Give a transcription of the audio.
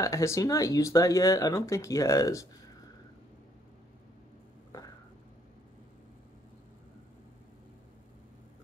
Has he not used that yet? I don't think he has.